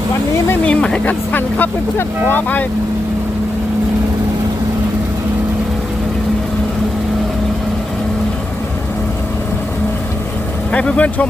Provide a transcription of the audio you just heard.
วันนี้ไม่มีไม้กันสั่นครับเพื่อนๆขออภัย ให้เพื่อนๆชม